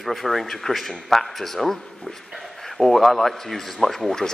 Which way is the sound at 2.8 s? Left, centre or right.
Centre.